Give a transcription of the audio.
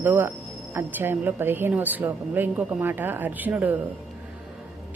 10వ అధ్యాయంలో 15వ శ్లోకంలో ఇంకొక మాట అర్జునుడు.